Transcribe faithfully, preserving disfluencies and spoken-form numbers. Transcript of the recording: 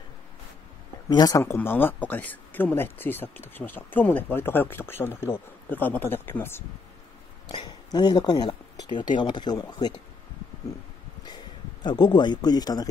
皆さんこんばんは、岡です。今日もね、ついさっき帰宅しました。今日もね、割と早く帰宅したんだけど、これからまた出かけます。何やらかんやら、ちょっと予定がまた今日も増えて。うん。午後はゆっくりできたんだけど、